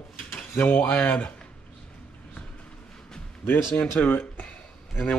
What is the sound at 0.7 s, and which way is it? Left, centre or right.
Speech, left.